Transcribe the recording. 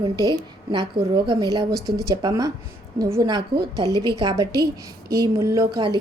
ఉంటే నాకు రోగం ఎలా వస్తుంది చెప్పమ్మా? నువ్వు నాకు తల్లివి కాబట్టి ఈ ముల్లోకాలి.